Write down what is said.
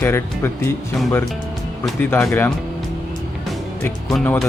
Crate प्रति 10 gram 89.